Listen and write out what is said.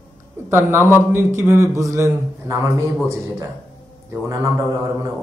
তার নাম আপনি কিভাবে বুঝলেন? না, আমার মেয়ে বলছে যেটা, যে ওনার নামটা আবার মানে।